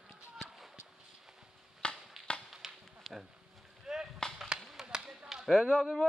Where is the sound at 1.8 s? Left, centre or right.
Left.